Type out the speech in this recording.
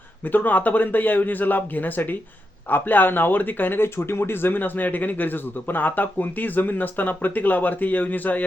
मित्रांनो, आतापर्यंत या योजनेचा लाभ घेण्यासाठी आपल्या नावावरती काही ना काही छोटी मोठी जमीन असणं या ठिकाणी गरजेचं होतं, पण आता कोणतीही जमीन नसताना प्रत्येक लाभार्थी या योजनेचा या